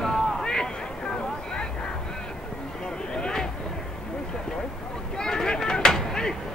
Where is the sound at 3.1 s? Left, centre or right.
Centre.